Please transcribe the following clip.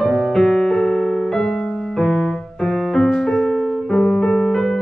(no speech)